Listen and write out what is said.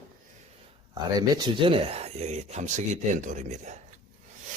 아래 며칠 전에 여기 탐석이 된 돌입니다.